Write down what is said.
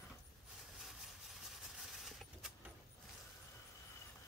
(no speech)